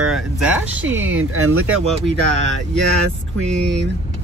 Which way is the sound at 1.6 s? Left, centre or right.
Centre.